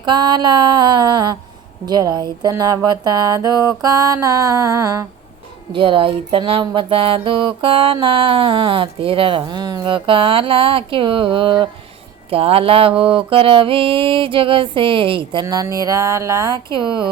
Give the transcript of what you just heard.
काला, जरा इतना बता दो कान्हा, जरा इतना बता दो कान्हा, तेरा रंग काला क्यों? काला होकर भी जग से इतना निराला क्यों?